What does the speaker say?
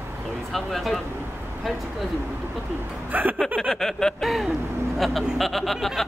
거의 사고야, 사고. 팔찌까지 우리 똑같은 거.